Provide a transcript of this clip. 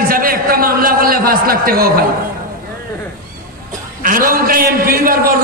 হিসাবে একটা মামলা করলে 5 লাখ টাকাও পাই। আরো এমপি।